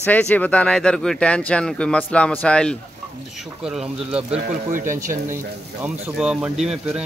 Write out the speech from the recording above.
सही से बताना, इधर कोई टेंशन, कोई मसला मसाइल? शुक्र अल्हम्दुलिल्लाह, बिल्कुल कोई टेंशन नहीं। हम सुबह मंडी में फिरे।